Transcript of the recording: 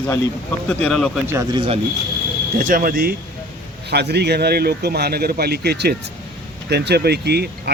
झाली, फक्त 13 लोकांची हाजरी झाली. त्याच्यामध्ये हाजरी घेणारे लोक महानगरपालिकेचेच, त्यांच्यापैकी.